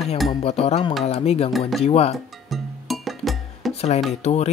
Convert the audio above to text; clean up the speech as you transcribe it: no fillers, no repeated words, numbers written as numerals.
Yang membuat orang mengalami gangguan jiwa. Selain itu,